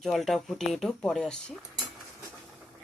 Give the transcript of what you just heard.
জলটাও ফুটিয়ে উঠুক, পরে আসছি।